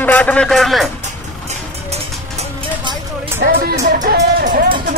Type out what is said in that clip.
बाद में कर लें। मोदी सरकार।